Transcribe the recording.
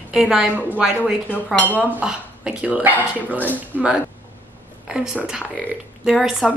And I'm wide awake, no problem. Oh, my cute little Emma Chamberlain mug. I'm so tired. There are some